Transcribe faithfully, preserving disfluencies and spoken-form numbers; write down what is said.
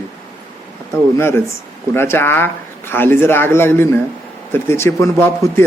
आता होणारच. कुणाच्या आ- खाली जर आग लागली ना, तर त्याची पण बाप होते.